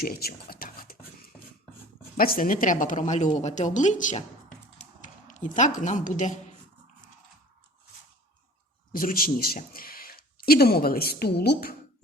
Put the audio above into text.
Отак от. Бачите, не треба промальовувати обличчя. І так нам буде зручніше. І домовились: тулуб.